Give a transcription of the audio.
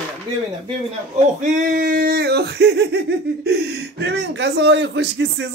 بیا بینم، بیا بینم. اوخی، اوخی. ببین غذای خشک.